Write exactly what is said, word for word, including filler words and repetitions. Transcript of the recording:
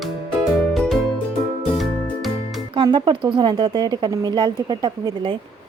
कांदा परतून झाल्यानंतर आता या ठिकाणी मी लाल तिखट टाकून घेतलेलं आहे.